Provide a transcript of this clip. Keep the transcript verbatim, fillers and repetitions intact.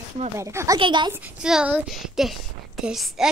More better. Okay, guys. So this, this.